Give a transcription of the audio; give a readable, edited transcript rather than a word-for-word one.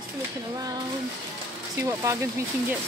Just looking around, see what bargains we can get.